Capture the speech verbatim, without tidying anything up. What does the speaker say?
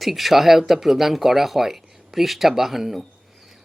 সহায়তা প্রদান করা হয়, পৃষ্ঠা বাহান্ন।